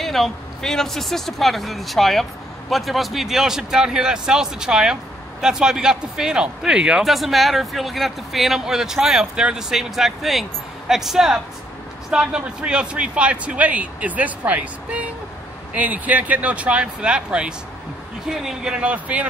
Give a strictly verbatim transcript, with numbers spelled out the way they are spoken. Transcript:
Phantom. Phantom's the sister product of the Triumph, but there must be a dealership down here that sells the Triumph. That's why we got the Phantom. There you go. It doesn't matter if you're looking at the Phantom or the Triumph. They're the same exact thing, except stock number three oh three five two eight is this price. Bing! And you can't get no Triumph for that price. You can't even get another Phantom.